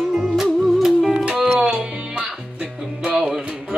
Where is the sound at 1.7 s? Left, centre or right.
Right.